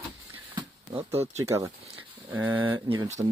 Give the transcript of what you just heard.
No to ciekawe. Nie wiem, czy tam.